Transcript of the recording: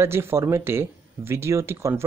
যে ফরম্যাটে ভিডিওটি কনভার্ট।